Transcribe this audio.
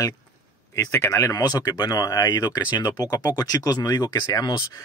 Este canal hermoso que, bueno, ha ido creciendo poco a poco, chicos. No digo que seamos